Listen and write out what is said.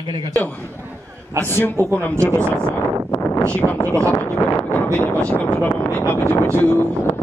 Assume uko na mtoto sasa. Shika mtoto hapa juu kwa mikono mbili hapa, shika mtoto hapa mbili hapa juu juu.